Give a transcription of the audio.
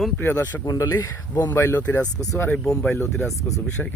প্রিয় দর্শক মন্ডলী, বোম্বাই লতিরাজ কচু। আর এই বোম্বাই লতিরাজ কচু বিষয়ে।